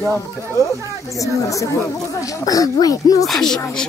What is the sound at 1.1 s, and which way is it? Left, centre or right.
Speech, left.